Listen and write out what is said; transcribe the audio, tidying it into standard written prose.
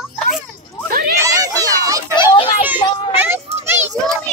Oh my God.